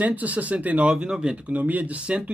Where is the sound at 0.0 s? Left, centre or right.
Right.